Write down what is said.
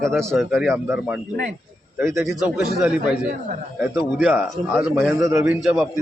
एखादा सहकारी आमदार मांडतो त्यावेळी त्याची चौकशी झाली पाहिजे. नाही तर उद्या आज महेंद्र दळवींच्या बाबतीत.